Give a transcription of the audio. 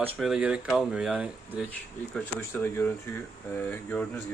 Açmaya da gerek kalmıyor. Yani direkt ilk açılışta da görüntüyü gördüğünüz gibi.